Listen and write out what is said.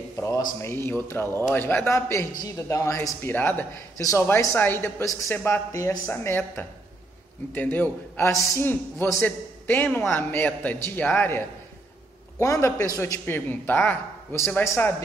Próxima aí, em outra loja, vai dar uma perdida, dar uma respirada, você só vai sair depois que você bater essa meta, entendeu? Assim, você tendo uma meta diária, quando a pessoa te perguntar, você vai saber.